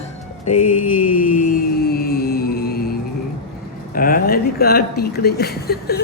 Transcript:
ആര് കാട്ടിക്കണ്?